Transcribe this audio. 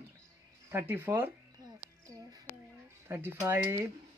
34, 35.